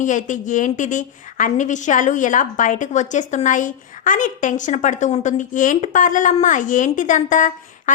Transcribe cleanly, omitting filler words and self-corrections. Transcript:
అయితే ఏంటిది, అన్ని విషయాలు ఎలా బయటకు వచ్చేస్తున్నాయి అని టెన్షన్ పడుతూ ఉంటుంది. ఏంటి పార్లలమ్మ ఏంటిదంతా?